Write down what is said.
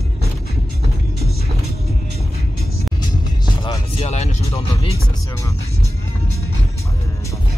Alter, was hier alleine schon wieder unterwegs ist, Junge. Alter.